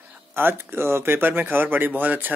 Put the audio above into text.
आज पेपर में खबर पड़ी, बहुत अच्छा।